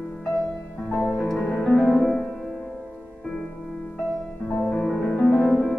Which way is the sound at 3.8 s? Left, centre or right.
Centre.